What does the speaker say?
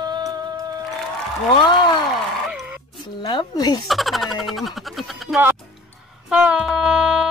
Wow! It's lovely time.